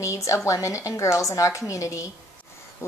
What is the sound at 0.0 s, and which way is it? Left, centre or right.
A woman's voice, left.